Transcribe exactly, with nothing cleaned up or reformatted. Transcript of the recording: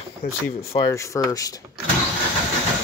Let's see if it fires first.